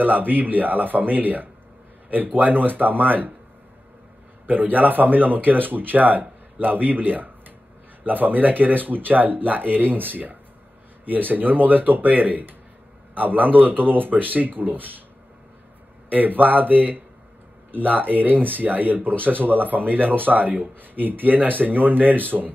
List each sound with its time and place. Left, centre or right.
0.0 s speech: right
4.5 s speech: right
16.1 s speech: right